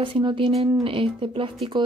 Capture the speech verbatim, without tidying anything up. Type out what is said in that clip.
Si no tienen este plástico.